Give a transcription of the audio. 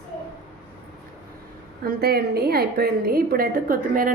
అంతే అండి, అయిపోయింది. ఇప్పుడైతే కొత్తిమీర.